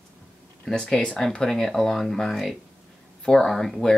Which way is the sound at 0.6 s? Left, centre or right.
Centre.